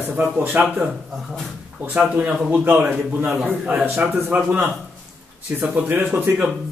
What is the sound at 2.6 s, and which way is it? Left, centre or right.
Speech, right.